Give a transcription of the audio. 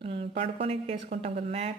పడుకొని వేసుకుంటాం కదా మ్యాట్.